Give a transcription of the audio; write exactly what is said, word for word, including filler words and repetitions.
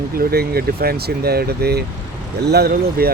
Including ಡಿಫೆನ್ಸಿಂದ ಹಿಡಿದು ಎಲ್ಲದರಲ್ಲೂ we are.